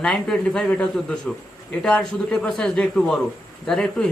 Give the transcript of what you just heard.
925, এটাও 1400। এটা আর শুধু টেপার সাইজটা একটু বড়, যারা একটু।